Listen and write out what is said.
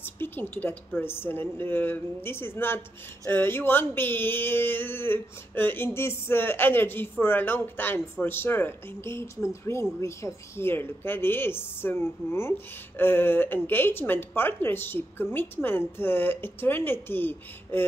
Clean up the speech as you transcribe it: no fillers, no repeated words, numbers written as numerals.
Speaking to that person, and this is not, you won't be in this energy for a long time, for sure. Engagement ring we have here, look at this. Engagement, partnership, commitment, eternity.